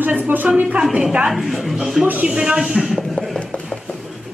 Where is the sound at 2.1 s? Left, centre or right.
Right.